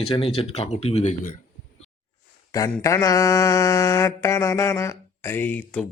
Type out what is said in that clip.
নিচে নিচে কাকু টিভি দেখবে। টান টানা টানা টানা, এই তো।